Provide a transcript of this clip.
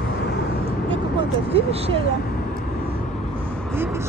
Io ko konta vivi shɛli.